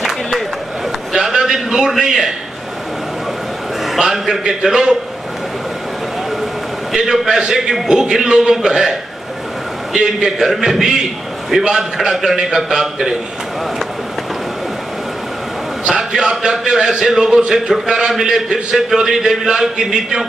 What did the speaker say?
ज्यादा दिन दूर नहीं है, मान करके चलो। ये जो पैसे की भूख इन लोगों को है, ये इनके घर में भी विवाद खड़ा करने का काम करेगी। साथियों, आप चाहते हो ऐसे लोगों से छुटकारा मिले, फिर से चौधरी देवीलाल की नीतियों।